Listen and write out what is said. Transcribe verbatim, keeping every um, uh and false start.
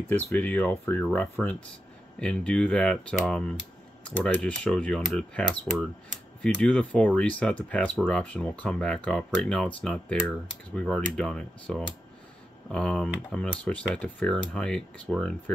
This video for your reference and do that, um, what I just showed you under password. If you do the full reset, the password option will come back up. Right now it's not there because we've already done it. So um, I'm gonna switch that to Fahrenheit because we're in Fahrenheit.